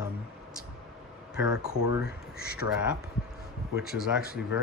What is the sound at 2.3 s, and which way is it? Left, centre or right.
Speech, left.